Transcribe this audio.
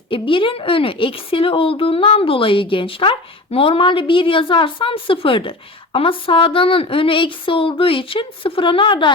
1'in önü eksili olduğundan dolayı gençler normalde 1 yazarsam 0'dır. Ama sağdanın önü eksi olduğu için 0'a nereden